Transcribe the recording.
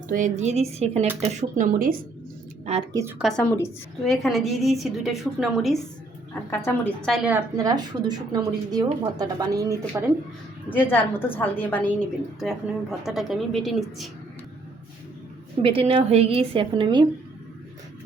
তো দিয়ে দিচ্ছি এখানে একটা শুকনো মরিচ আর কিছু কাঁচামরিচ। তো এখানে দিয়ে দিয়েছি দুইটা শুকনো মরিচ আর কাঁচামরিচ। চাইলে আপনারা শুধু শুকনো মরিচ দিয়েও ভর্তাটা বানিয়ে নিতে পারেন, যে যার মতো ঝাল দিয়ে বানিয়ে নেবেন। তো এখন আমি ভর্তাটাকে আমি বেটে নিচ্ছি। বেটে নেওয়া হয়ে গিয়েছে। এখন আমি